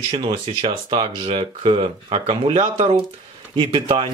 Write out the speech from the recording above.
Подключено сейчас также к аккумулятору и питанию.